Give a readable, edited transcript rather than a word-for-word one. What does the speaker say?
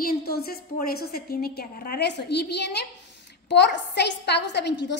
Y entonces por eso se tiene que agarrar eso. Y viene por 6 pagos de 22.